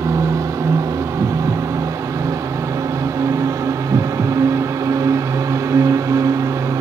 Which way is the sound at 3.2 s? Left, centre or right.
Right.